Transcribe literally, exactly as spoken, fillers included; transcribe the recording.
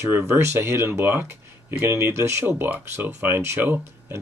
To reverse a hidden block, you're going to need the show block. So find show and